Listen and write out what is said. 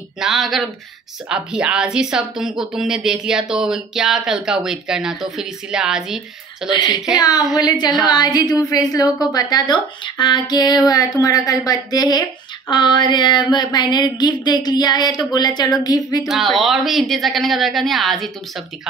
इतना अगर अभी आज ही सब तुमको तुमने देख लिया तो क्या कल का वेट करना, तो फिर इसीलिए आज ही चलो ठीक है। हाँ बोले चलो आज ही तुम फ्रेंड्स लोगों को बता दो कि तुम्हारा कल बर्थडे है और मैंने गिफ्ट देख लिया है, तो बोला चलो गिफ्ट भी तुम हाँ, और भी इंतजार करने का दरकार नहीं, आज ही तुम सब दिखा।